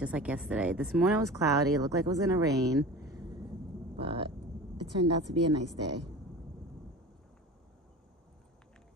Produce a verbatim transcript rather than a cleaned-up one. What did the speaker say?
Just like yesterday. This morning it was cloudy. It looked like it was gonna rain, but it turned out to be a nice day.